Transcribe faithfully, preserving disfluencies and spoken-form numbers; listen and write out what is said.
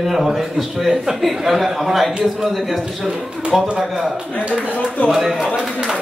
হবে নিশ্চয়ই, কারণ আমার আইডিয়া ছিল যে গ্যাস স্টেশন কত টাকা, মানে।